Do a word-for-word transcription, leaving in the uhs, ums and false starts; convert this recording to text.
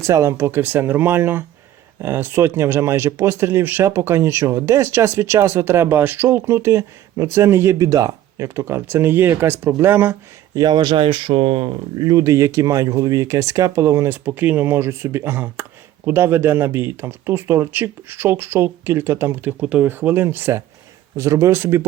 Прицелом поки все нормально. Е, Сотня вже майже пострілів, ще поки нічого. Десь час від часу треба щолкнути, але це не є біда, як то кажуть, це не є якась проблема. Я вважаю, що люди, які мають в голові якесь кепело, вони спокійно можуть собі, ага, куди веде набій, там в ту сторону, чик, щолк, щолк, кілька там тих кутових хвилин, все. Зробив собі.